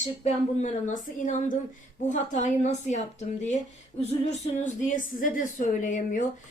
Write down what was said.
Ben bunlara nasıl inandım, bu hatayı nasıl yaptım diye üzülürsünüz diye size de söyleyemiyor.